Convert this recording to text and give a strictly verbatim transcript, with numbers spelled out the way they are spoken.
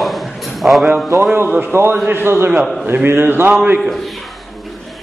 Абе, Антонио, защо лежиш на земята? Еми не знам, вика.